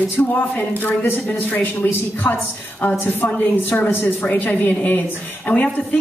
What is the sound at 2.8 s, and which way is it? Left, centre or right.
A woman's voice, left.